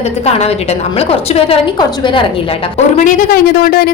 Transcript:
അതൊക്കെ കാണാൻ പറ്റിട്ട് നമ്മൾ കുറച്ച് പേര് ഇറങ്ങി, കുറച്ച് പേര് ഇറങ്ങിയില്ല കേട്ടോ. 1 മണിയൊക്കെ കഴിഞ്ഞതുകൊണ്ട് തന്നെ.